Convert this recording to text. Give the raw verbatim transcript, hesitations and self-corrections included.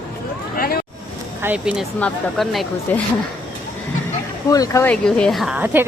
ખાઈ પીને સમાપ્ત કરી નાખ્યું છે. ફૂલ ખવાઈ ગયું છે હાથે.